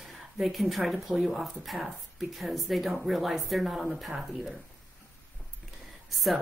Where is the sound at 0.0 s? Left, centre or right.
Centre.